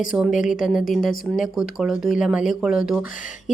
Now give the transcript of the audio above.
ಸೋಂಬೇರಿತನದಿಂದ ಸುಮ್ಮನೆ ಕೂತ್ಕೊಳ್ಳೋದು, ಇಲ್ಲ ಮಲಿಕೊಳ್ಳೋದು.